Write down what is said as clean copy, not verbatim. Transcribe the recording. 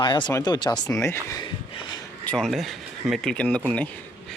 ఆయాసం అయితే వచ్చేస్తుంది. చూడండి మెట్లు కిందకున్నాయి.